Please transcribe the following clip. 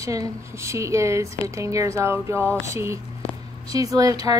She is 15 years old, y'all. She's lived her